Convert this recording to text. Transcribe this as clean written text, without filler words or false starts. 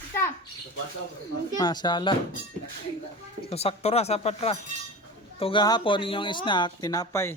Mashallah. So sakto ra, sapat ra. Tuga hapon inyong snack, tinapay.